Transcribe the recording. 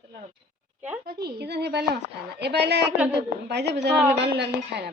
কি জানি বাইলা মাছ খায় না। এ বাইলা কিন্তু বাইজে ভেজে ভালো লাগলে খায় না।